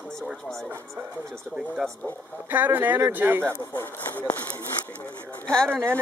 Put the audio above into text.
Storage facilities, just a big dust bowl. Pattern Energy. We didn't have that before SDG&E came in here. Pattern